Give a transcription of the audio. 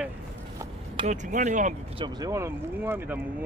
요 중간에 요 한번 붙여보세요. 이거는 무궁화입니다. 무궁화.